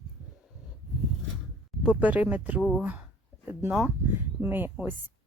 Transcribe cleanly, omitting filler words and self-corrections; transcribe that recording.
По периметру дна ми ось.